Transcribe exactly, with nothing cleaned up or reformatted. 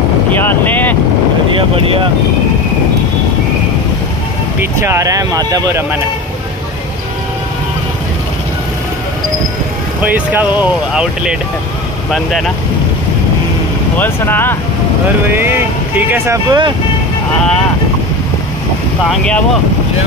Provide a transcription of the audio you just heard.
क्या हाल ने? बढ़िया बढ़िया। पीछे आ रहा है माधव और अमन। वो इसका वो आउटलेट बंद है ना। और सुना? और भाई ठीक है सब? हाँ। कहाँ गया वो?